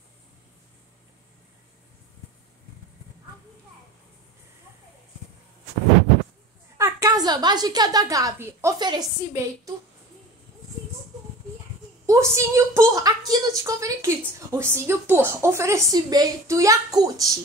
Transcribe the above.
A Casa Mágica da Gabi. Oferecimento. Ursinho Pooh aqui no Discovery Kids. Ursinho Pooh. Oferecimento Yakult.